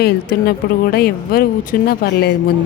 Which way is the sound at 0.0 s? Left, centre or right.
Left.